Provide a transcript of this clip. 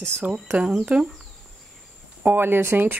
Soltando. Olha, gente,